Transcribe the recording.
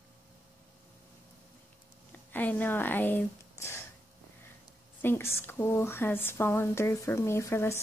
I know, I think school has fallen through for me for the